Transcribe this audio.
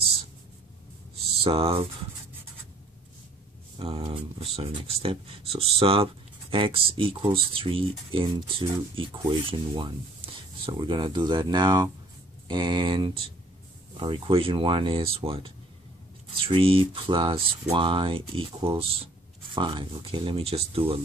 Sub, what's our next step? So sub x equals 3 into equation 1. So we're going to do that now, and our equation 1 is what? 3 plus y equals 5. Okay, let me just do a